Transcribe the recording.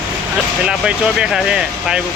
પેલા ભાઈ ચો બેઠા છે પાઇપ.